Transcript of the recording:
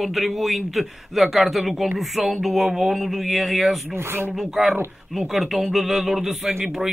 Contribuinte, da carta de condução, do abono, do IRS, do selo do carro, do cartão de dador de sangue e por aí.